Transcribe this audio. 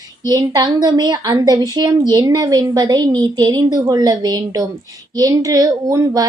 என் தங்கமே, அந்த விஷயம் என்னவென்பதை நீ தெரிந்து கொள்ள வேண்டும் என்று உன்.